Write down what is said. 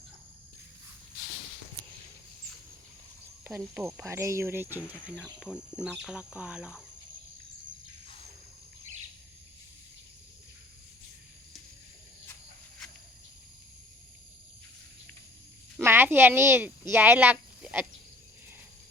เพิ่นปลูกพอได้อยู่ได้กินจ้ะพี่น้องพุ่นมะละกอเรา หมาเทียนี่ย้ายลัก